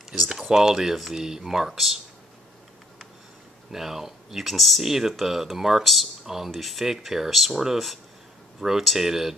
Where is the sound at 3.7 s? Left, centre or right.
Centre.